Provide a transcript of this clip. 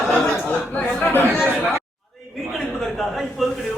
அதை மீட்டெடுப்பதற்காக இப்போது.